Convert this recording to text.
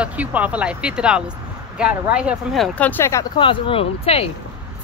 A coupon for like $50. Got it right here from him. Come check out the closet room. Tay.